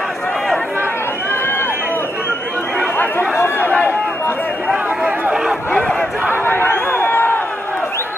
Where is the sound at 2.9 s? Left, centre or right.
Left.